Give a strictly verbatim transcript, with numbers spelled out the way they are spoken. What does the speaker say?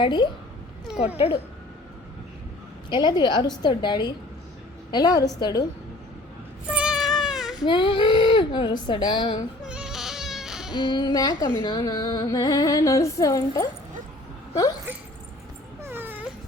Daddy కొట్టడు. ఎలా తి- అరుస్తాడు డాడీ? ఎలా అరుస్తాడు? మ్యా అరుస్తాడా? మ్, మేక మీ నాన్న మ్యా అని అరుస్తావంట. ఆ?